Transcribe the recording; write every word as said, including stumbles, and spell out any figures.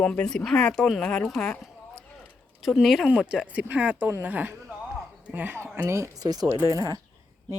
วมเป็นสิบห้าต้นนะคะ ลูกค้า ชุดนี้ทั้งหมดจะสิบห้าต้นนะคะ นะอันนี้สวยๆเลยนะคะ